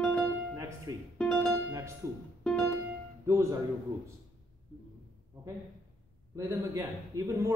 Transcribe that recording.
Next three, next two. Those are your grooves. Okay? Play them again. Even more.